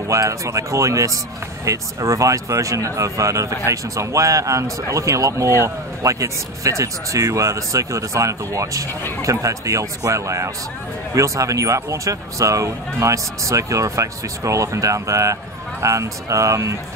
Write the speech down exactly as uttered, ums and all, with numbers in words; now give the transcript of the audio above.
Wear, that's what they're calling this. It's a revised version of uh, notifications on Wear and looking a lot more like it's fitted to uh, the circular design of the watch compared to the old square layout. We also have a new app launcher, so nice circular effect as we scroll up and down there, and um,